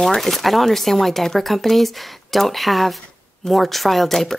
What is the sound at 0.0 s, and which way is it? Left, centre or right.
Speech, centre.